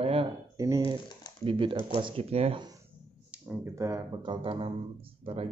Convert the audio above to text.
Ya, ini bibit aquascape-nya yang kita bakal tanam sebentar lagi.